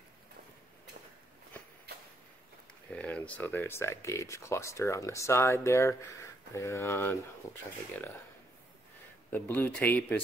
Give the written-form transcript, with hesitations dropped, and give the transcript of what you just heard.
And so there's that gauge cluster on the side there. And we'll try to get the blue tape is